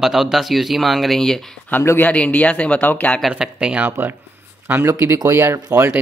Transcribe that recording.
बताओ 10 यूसी मांग रही है। हम लोग यार इंडिया से बताओ क्या कर सकते हैं यहाँ पर, हम लोग की भी कोई यार फॉल्ट।